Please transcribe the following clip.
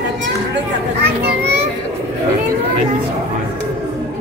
La petite bleue qui a pas de mémoire. Magnifique. Ouais.